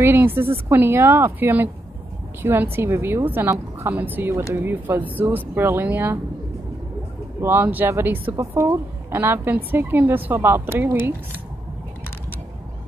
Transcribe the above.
Greetings, this is Quinia of QMT Reviews, and I'm coming to you with a review for Zeus Spirulina Longevity Superfood. And I've been taking this for about 3 weeks.